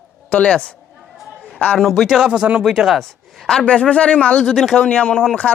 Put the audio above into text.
তলে আছে। আর 90 টাকা, 95 টাকা আছে। আর বেশ বেশারি মাল যদি কেউ নিয়া মনে করেন।